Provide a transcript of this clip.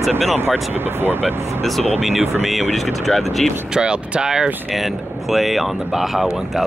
I've been on parts of it before, but this will all be new for me, and we just get to drive the Jeeps, try out the tires, and play on the Baja 1000.